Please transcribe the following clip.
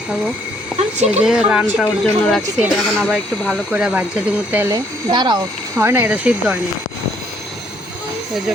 খাবো। এই যে রানটা ওর জন্য রাখছি, এটা এখন আবার একটু ভালো করে ভাজা দিব তেলে। দাঁড়াও, হয় না, এটা সিদ্ধ হয়নি। এই যে।